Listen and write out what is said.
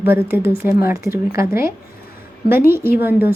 ಬರುತ್ತೆ ದೋಸೆ ಮಾಡ್ತಿರ್ಬೇಕಾದ್ರೆ. ಬನ್ನಿ, ಈ ಒಂದು.